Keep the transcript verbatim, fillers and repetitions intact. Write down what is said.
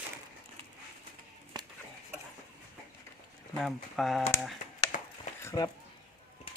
น้ำปลา ครับ